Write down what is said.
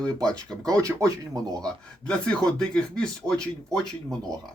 Пачками. Короче, очень много. Для цих от диких місць очень, очень много.